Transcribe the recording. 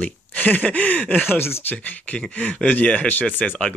I was just joking. Yeah, her shirt says ugly.